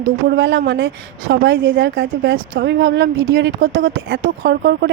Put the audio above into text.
দুপুরবেলা মানে সবাই যে যার কাজে ব্যস্ত। আমি ভাবলাম ভিডিও এডিট করতে করতে এত খড়খড় করে।